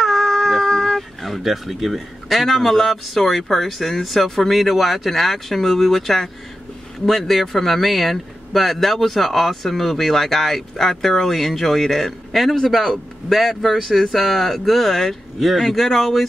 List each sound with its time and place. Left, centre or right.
0.0 s speech: centre